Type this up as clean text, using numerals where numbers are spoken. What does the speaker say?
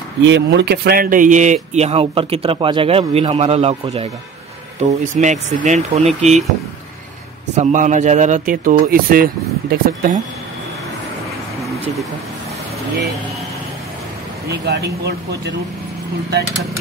ये मुड़ के फ्रेंड ये यहाँ ऊपर की तरफ आ जाएगा, व्हील हमारा लॉक हो जाएगा। तो इसमें एक्सीडेंट होने की संभावना ज़्यादा रहती है। तो इसे देख सकते हैं, नीचे देखो, ये गार्डिंग बोल्ट को ज़रूर फुल टाइट करके।